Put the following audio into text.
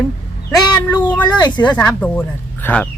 แล่นลูมาเลยเสือสามตัวน่ะ ครับ